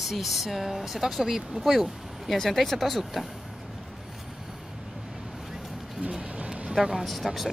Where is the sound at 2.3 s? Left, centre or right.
Centre.